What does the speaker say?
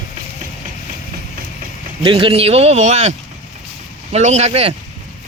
ดึงขึ้นอีกบ่ผมว่า มันลงคักเด้